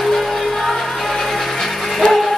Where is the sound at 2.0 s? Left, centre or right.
Centre.